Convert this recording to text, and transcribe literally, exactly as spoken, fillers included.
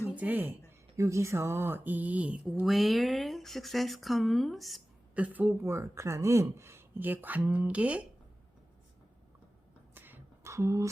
이제 여기서 이 where success comes before work라는 이게 관계.